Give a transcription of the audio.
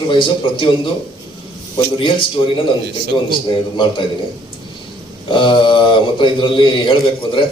Wise ಪ್ರತಿಯೊಂದು ಒಂದು real ಸ್ಟೋರಿನ ನಾನು ತೆಗೆದು ಒಂದು ಇದು ಮಾಡ್ತಾ ಇದ್ದೀನಿ. ಮಾತ್ರ ಇದರಲ್ಲಿ ಹೇಳಬೇಕು ಅಂದರೆ.